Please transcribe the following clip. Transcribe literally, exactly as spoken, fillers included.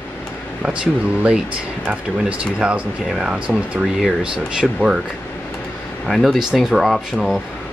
Not too late after Windows two thousand came out. It's only three years, so it should work. I know these things were optional.